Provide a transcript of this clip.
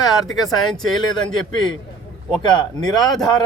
ఆర్థిక సాయం చేయలేదని చెప్పి ఒక నిరాధార.